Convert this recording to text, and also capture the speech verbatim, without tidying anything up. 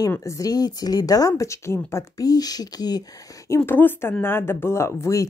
Им зрители, до лампочки им подписчики. Им просто надо было выйти.